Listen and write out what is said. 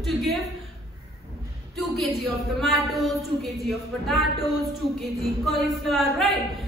To give 2 kg of tomatoes, 2 kg of potatoes, 2 kg cauliflower, right?